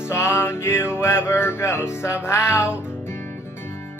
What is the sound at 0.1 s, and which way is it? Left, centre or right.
Music, left.